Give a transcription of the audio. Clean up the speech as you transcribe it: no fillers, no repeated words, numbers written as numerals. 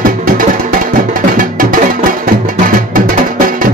(no speech)